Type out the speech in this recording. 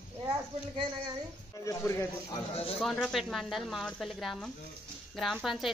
ఏ హాస్పిటల్కైనా కానీ. కోనరావుపేట మండల్ మామిడిపల్లి గ్రామం గ్రామ పంచాయతీ.